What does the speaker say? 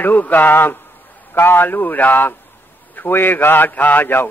လုကာ ကာလုရာ ထွေးဂါထာကြောင့်။